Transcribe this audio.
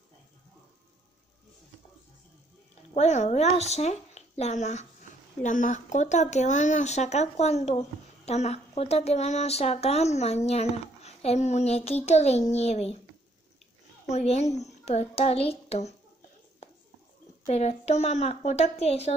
Bueno, voy a hacer la mascota que van a sacar la mascota que van a sacar mañana. El muñequito de nieve. Muy bien, pero está listo. Pero esto es más mascota que eso.